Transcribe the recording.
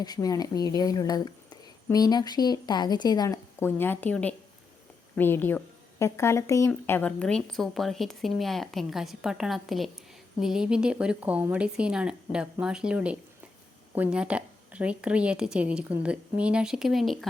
ലക്ഷ്മിയാണ് വീഡിയോയിലുള്ളത്. മീനാക്ഷിയെ tag ചെയ്താണ് കുഞ്ഞാറ്റയുടെ video. എക്കാലത്തെയും evergreen super hit സിനിമയായ തെങ്കാശിപ്പട്ടണത്തിലെ ദിലീപിന്റെ ഒരു കോമഡി സീനാണ് ഡബ്മാഷിലൂടെ കുഞ്ഞാറ്റ റീക്രിയേറ്റ് ചെയ്തിരിക്കുന്നത്. മീനാക്ഷിക്ക് വേണ്ടി.